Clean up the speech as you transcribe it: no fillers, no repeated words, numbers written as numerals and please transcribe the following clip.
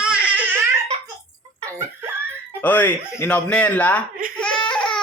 ಓಯ್, ನೀನ್ ಒಬ್ನೇ ಅಲ್ಲ?